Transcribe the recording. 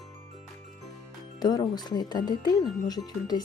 Дорослий та дитина можуть.